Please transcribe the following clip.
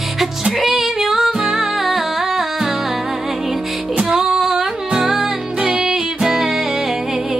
I dream you're mine, baby.